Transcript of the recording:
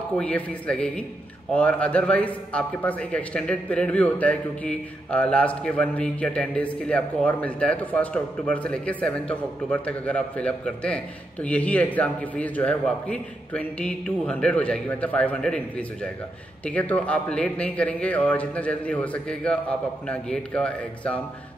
आपको ये फ़ीस लगेगी। और अदरवाइज़ आपके पास एक एक्सटेंडेड पीरियड भी होता है, क्योंकि लास्ट के 1 वीक या 10 डेज़ के लिए आपको और मिलता है। तो 1 अक्टूबर से लेकर 7 अक्टूबर तक अगर आप फिलअप करते हैं तो यही एग्ज़ाम की फ़ीस जो है वो आपकी 2200 हो जाएगी, मतलब 500 इंक्रीज़ हो जाएगा। ठीक है, तो आप लेट नहीं करेंगे और जितना जल्दी हो सकेगा आप अपना गेट का एग्ज़ाम।